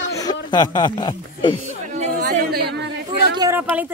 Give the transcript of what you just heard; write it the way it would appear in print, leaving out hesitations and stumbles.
Puro quiebra palito.